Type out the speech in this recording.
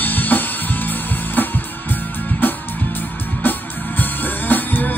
(no speech)